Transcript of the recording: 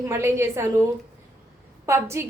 మళ్ళీ ఏం చేశాను, పబ్జి.